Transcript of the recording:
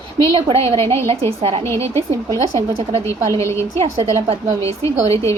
మీలో కూడా ఎవరైనా ఇలా చేస్తారా? నేనైతే సింపుల్గా శంకుచక్ర దీపాలు వెలిగించి అష్టదళ పద్మం వేసి గౌరీదేవి.